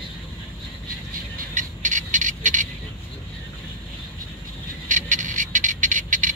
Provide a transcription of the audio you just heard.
(no speech)